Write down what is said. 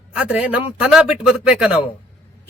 ಆದ್ರೆ ನಮ್ ತನ ಬಿಟ್ಟು ಬದುಕ್ಬೇಕಾ ನಾವು?